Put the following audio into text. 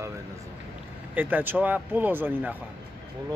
Ê te çawa polo zanî nexwe? Polo.